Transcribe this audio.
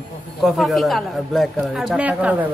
Coffee colour আর black colour, এই চারটা colour.